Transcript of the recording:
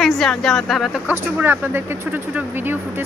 Thanks জানাতে হবে, এত কষ্ট করে আপনাদেরকে ছোট ছোট ভিডিও ফুটেজ।